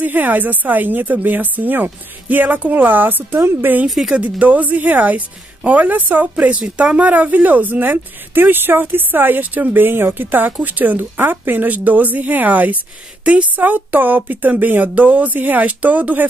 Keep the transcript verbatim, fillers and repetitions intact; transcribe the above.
Reais a sainha também assim, ó. E ela com laço também fica de doze reais. Olha só o preço, gente, tá maravilhoso, né? Tem os short saias também, ó, que tá custando apenas doze reais. Tem só o top também, ó, doze reais, todo.